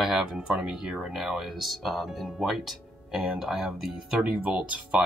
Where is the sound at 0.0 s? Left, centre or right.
Centre.